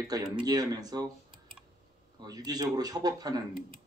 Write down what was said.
연계하면서 유기적으로 협업하는.